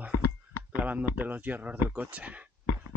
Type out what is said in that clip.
Clavándote los hierros del coche.